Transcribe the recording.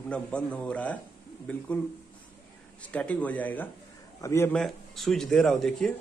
घूमना बंद हो रहा है, बिल्कुल स्टैटिक हो जाएगा। अभी ये मैं स्विच दे रहा हूँ, देखिए।